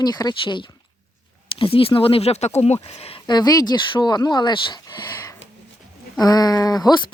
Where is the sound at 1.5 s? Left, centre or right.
Left.